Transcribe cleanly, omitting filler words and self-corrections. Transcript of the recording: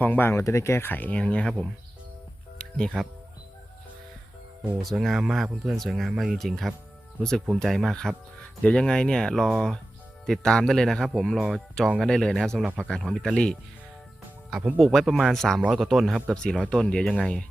พร่องบ้างเราจะได้แก้ไขอย่างเงี้ยครับผม นี่ครับ โอ้สวยงามมากเพื่อนๆสวยงามมากจริงๆครับ รู้สึกภูมิใจมากครับ เดี๋ยวยังไงเนี่ยรอติดตามได้เลยนะครับ ผมรอจองกันได้เลยนะครับสำหรับผักกาดหอมอิตาลี ผมปลูกไว้ประมาณ 300 กว่าต้นนะครับเกือบ400 ต้นเดี๋ยวยังไง